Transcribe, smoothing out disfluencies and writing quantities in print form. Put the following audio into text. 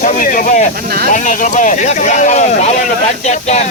26 रुपये, 50 रुपये, 51, 52, 75.